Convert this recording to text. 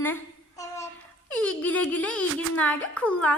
Evet. İyi güle güle, iyi günlerde kullan.